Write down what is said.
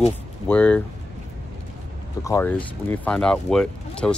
Where the car is. We need to find out what tow.